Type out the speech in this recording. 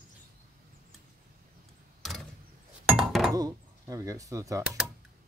Oh, there we go, it's still attached.